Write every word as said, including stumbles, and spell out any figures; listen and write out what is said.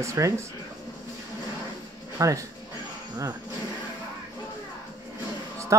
Strings. Punish. Ah. Stop.